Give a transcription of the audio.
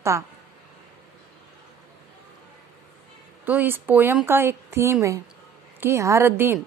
था। तो इस पोयम का एक थीम है कि हर दिन।